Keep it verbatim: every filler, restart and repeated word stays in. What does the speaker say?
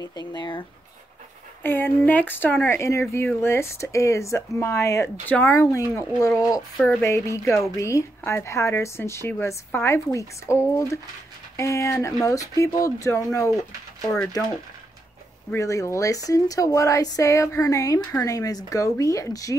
Anything there. And next on our interview list is my darling little fur baby, Gobi. I've had her since she was five weeks old, and most people don't know or don't really listen to what I say of her name. Her name is Gobi, G.